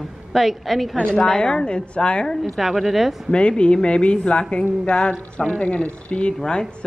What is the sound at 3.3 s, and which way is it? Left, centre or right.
A man's voice, left.